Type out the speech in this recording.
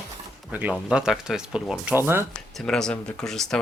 Wygląda, tak to jest podłączone. Tym razem wykorzystałem